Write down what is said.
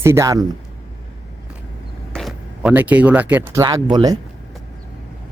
Sit down, অনেকে এগুলাকে truck বলে।